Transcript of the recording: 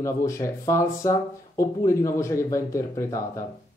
Una voce falsa oppure di una voce che va interpretata.